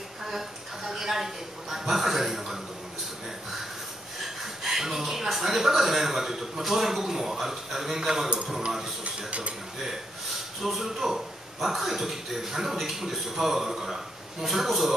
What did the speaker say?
掲げられていることありますか？バカじゃないのかなと思うんですけどね。言い切りました。なんでバカじゃないのかというと、当然僕もある年代まではプロのアーティストとしてやったわけなんで、そうすると若い時って何でもできるんですよ、パワーがあるから。もうそれこそ。